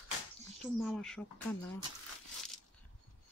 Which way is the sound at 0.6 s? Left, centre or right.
Centre.